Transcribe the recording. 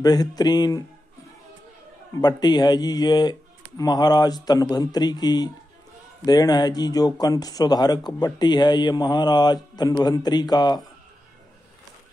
बेहतरीन बट्टी है जी। ये महाराज धन्वंतरी की देन है जी। जो कंठ सुधारक बट्टी है ये महाराज धन्वंतरी का।